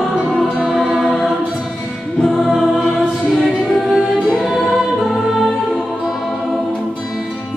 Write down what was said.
Nad śnieg wybielają.